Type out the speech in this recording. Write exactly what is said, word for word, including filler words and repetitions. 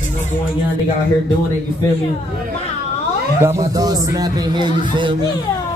Number one young nigga out here doing it, you feel me? Got my dog snapping here, you feel me?